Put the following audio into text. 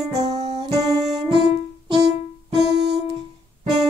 ドレミミミレ。